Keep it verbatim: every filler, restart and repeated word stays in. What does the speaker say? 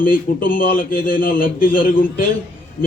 మీ కుటుంబాలకు ఏదైనా లబ్ధి జరుగుంటే.